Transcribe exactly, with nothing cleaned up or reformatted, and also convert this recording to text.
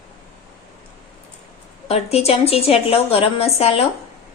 અડધી ચમચી જેટલો ગરમ મસાલો.